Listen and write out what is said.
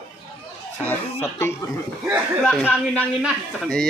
Sangat sepi. Lah angin-angin aja. Iya.